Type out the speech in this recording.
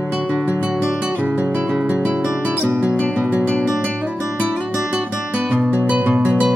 (no speech)